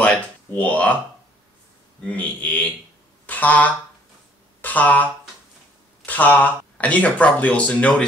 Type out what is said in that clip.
But 我, 你, 他, 他, 他. And you have probably also noticed